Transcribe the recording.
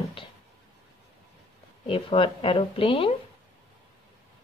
A for aeroplane.